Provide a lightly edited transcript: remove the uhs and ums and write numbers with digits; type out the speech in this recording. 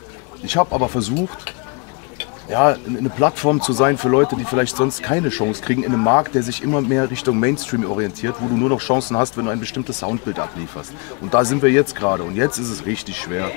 Ich habe aber versucht, ja, eine Plattform zu sein für Leute, die vielleicht sonst keine Chance kriegen, in einem Markt, der sich immer mehr Richtung Mainstream orientiert, wo du nur noch Chancen hast, wenn du ein bestimmtes Soundbild ablieferst. Und da sind wir jetzt gerade. Und jetzt ist es richtig schwer.